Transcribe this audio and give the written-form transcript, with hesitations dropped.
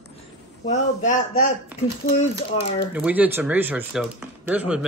Well, that concludes our... We did some research, though. This was